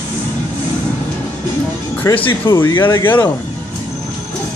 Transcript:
Chrissy Poo, you gotta get him.